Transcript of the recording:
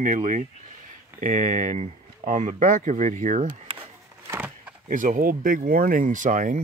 Italy. And on the back of it here is a whole big warning sign.